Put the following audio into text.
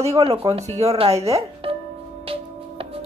Código lo consiguió Ryder.